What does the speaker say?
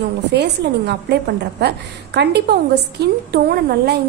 உங்கள் ஃபேஸில் நீங்கள் அப்ளை பண்ணுறப்ப கண்டிப்பாக உங்கள் ஸ்கின் டோனை நல்லா